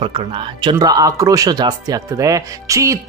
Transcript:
ಪ್ರಕರಣ. ಜನರ ಆಕ್ರೋಶ ಜಾಸ್ತಿ ಆಗ್ತಿದೆ. ಚೀ.